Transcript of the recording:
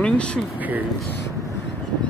Suitcase.